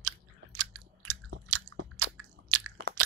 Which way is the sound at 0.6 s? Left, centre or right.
Right.